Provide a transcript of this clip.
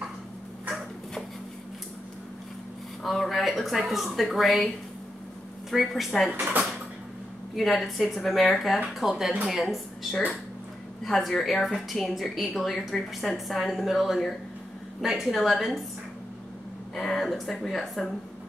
All right, looks like this is the gray 3% United States of America Cold Dead Hands shirt. It has your AR-15s, your eagle, your 3% sign in the middle, and your 1911s. And looks like we got some